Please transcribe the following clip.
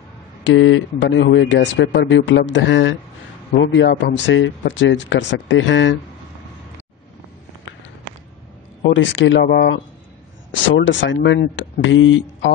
के बने हुए गैस पेपर भी उपलब्ध हैं, वो भी आप हमसे परचेज कर सकते हैं। और इसके अलावा सोल्ड असाइनमेंट भी।